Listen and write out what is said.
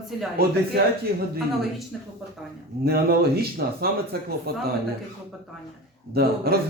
Канцелярії. О 10 годині. Аналогічне клопотання. Не аналогічно, а саме це клопотання. Саме таке клопотання. Да. Добре.